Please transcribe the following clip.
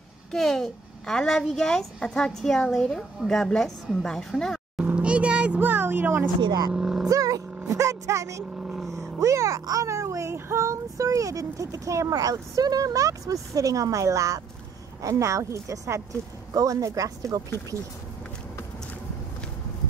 Okay, I love you guys. I'll talk to y'all later. God bless, and bye for now. Hey guys, whoa, you don't want to see that. Sorry, bad timing. We are on our way home. Sorry I didn't take the camera out sooner. Max was sitting on my lap, and now he just had to go in the grass to go pee-pee.